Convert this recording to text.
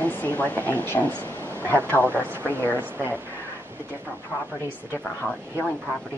And see what the ancients have told us for years, that the different properties, the different healing properties.